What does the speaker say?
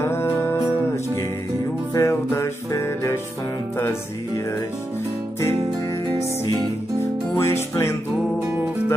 Rasguei o véu das velhas fantasias, teci o esplendor.